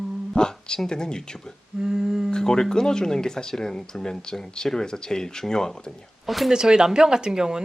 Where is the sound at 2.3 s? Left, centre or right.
Centre.